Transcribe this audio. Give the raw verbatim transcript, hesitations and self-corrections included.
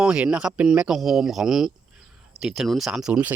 มองเห็นนะครับเป็นแมกกาโฮมของ ติดถนน สามศูนย์สี่